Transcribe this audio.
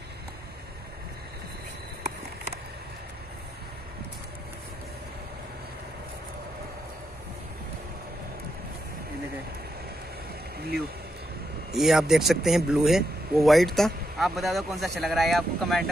ये देखिए ब्लू, ये आप देख सकते हैं ब्लू है, वो वाइट था। आप बता दो कौन सा अच्छा लग रहा है आपको कमेंट।